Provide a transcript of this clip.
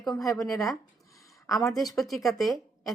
ভাই বোনেরা, আমার দেশ পত্রিকাতে।